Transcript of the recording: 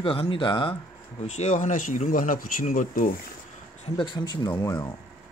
합니다. 쉐어 하나씩 이런 거 하나 붙이는 것도 330 넘어요.